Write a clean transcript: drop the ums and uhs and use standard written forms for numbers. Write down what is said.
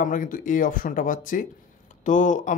আমরা কিন্তু এই অপশনটা পাচ্ছি। তো।